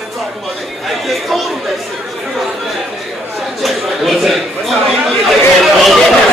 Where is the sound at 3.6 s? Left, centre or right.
Centre.